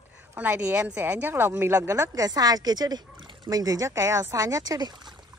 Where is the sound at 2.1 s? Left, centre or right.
Right.